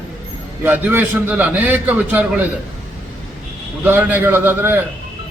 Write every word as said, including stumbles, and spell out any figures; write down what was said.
ಈ ಅಧಿವೇಶನದಲ್ಲಿ ಅನೇಕ ವಿಚಾರಗಳಿದೆ. ಉದಾಹರಣೆಗೆ ಹೇಳೋದಾದ್ರೆ.